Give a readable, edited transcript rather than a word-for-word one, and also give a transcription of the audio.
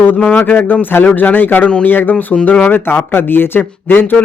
রোদ মামাকে একদম স্যালুট জানাই, কারণ উনি একদম সুন্দরভাবে তাপটা দিয়েছে। দেন চলে।